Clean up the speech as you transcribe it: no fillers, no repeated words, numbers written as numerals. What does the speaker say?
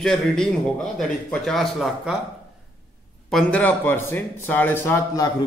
Redeem होगा, that is 50 lakh का 15%, 7.5 लाख।